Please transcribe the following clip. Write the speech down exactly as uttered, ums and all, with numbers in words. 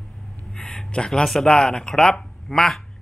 จาก Lazada นะครับ มา